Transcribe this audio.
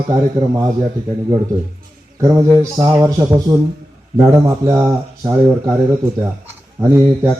कार्यक्रम आज या ठिकाणी घडतोय. खरं म्हणजे 6 वर्षापासून मॅडम आपल्या शाळेवर कार्यरत होत्या आणि त्या.